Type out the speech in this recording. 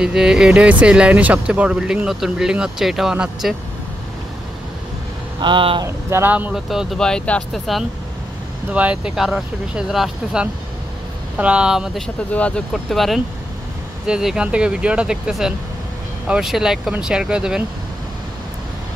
এই যে এটা হচ্ছে এই লাইনে সবচেয়ে বড় বিল্ডিং, নতুন বিল্ডিং হচ্ছে, এটা বানাচ্ছে। আর যারা মূলত দুবাইতে আসতে চান, দুবাইতে কারোর বিষয়ে যারা আসতে চান, তারা আমাদের সাথে যোগাযোগ করতে পারেন। যে যেখান থেকে ভিডিওটা দেখতেছেন অবশ্যই like comment share করে দেবেন।